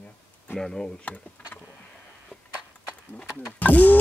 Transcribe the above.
No, no, yeah.